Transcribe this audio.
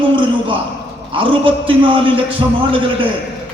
രൂപ 64 ലക്ഷം ആളുകളുടെ.